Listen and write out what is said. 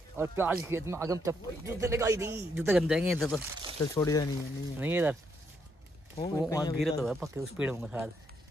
और प्याज खेत में आगे हम चप्पल जूते लगाई दी, जूते गंदे जाएंगे इधर तो। चल छोड़ नहीं है, नहीं है। नहीं इधर वो वहाँ गिरे तो है पक्के उस पेड़ होंगे शायद।